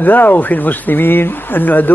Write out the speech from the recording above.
ذاعوا في المسلمين أنه.